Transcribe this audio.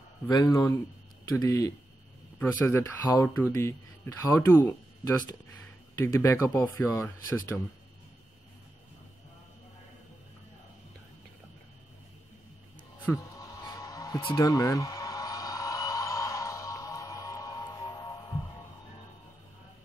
well known to the process that how to just take the backup of your system. It's done, man.